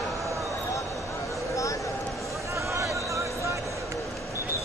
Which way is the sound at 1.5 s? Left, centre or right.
Left.